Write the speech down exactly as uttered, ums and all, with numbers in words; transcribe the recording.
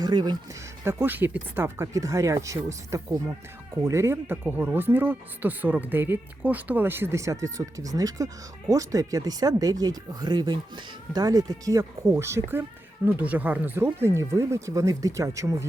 Гривень. Також є підставка під гаряче ось в такому кольорі, такого розміру, сто сорок дев'ять коштувала, шістдесят відсотків знижки, коштує п'ятдесят дев'ять гривень. Далі такі як кошики, ну дуже гарно зроблені, вибиті, вони в дитячому